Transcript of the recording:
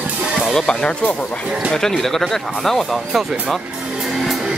找个板凳坐会儿吧。哎，这女的搁这干啥呢？我操，跳水吗？